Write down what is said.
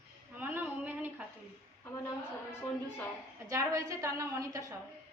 আমার নাম উম্মেহানি খাতুন। আমার নাম সঞ্জু সাউ। আর যার হয়েছে তার নাম অনিতা সাউ।